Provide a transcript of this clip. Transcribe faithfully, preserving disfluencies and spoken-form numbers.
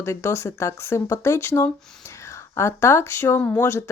Досить так симпатично. А так що можете.